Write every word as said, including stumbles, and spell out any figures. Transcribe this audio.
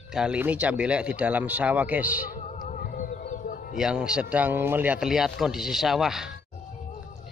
Kali ini Cak Bilek di dalam sawah, guys, yang sedang melihat-lihat kondisi sawah.